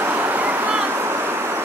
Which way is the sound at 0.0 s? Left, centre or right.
Right.